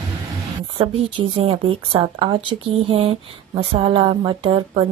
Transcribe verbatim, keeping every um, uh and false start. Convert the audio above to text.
सभी चीज़ें अब एक साथ आ चुकी हैं, मसाला, मटर, पनीर।